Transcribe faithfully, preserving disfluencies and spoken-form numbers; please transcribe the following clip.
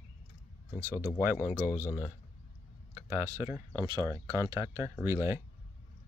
And so the white one goes on the capacitor, I'm sorry, contactor, relay.